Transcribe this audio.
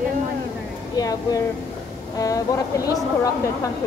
Yeah, we're one of the least corrupted countries.